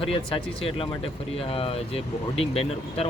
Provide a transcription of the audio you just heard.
ફરિયાદ સાચી છે એટલા માટે ફરી આ જે હોર્ડિંગ બેનર ઉતારવા.